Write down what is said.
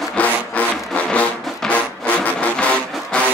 (no speech)